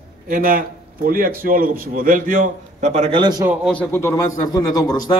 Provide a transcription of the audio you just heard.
Ένα πολύ αξιόλογο ψηφοδέλτιο. Θα παρακαλέσω όσοι ακούν το όνομά τους να έρθουν εδώ μπροστά.